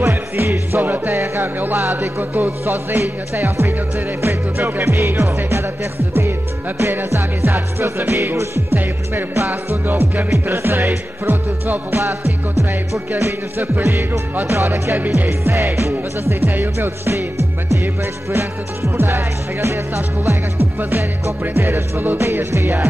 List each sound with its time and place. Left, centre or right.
0.0 s music: right
4.8 s speech: right
6.8 s music: right
9.7 s music: right
13.8 s music: right
18.3 s music: right
21.5 s music: right